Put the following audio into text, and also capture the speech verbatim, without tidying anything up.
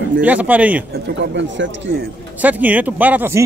E essa pareinha? Eu tô cobrando sete mil e quinhentos. sete mil e quinhentos, barato assim.